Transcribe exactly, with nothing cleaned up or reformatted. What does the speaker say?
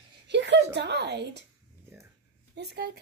He could have So, died. Yeah. This guy.